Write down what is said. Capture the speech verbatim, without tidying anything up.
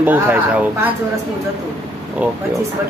બહુ થાય છે આવું. પાંચ વર્ષનું જ હતું. ઓકે. પચીસ.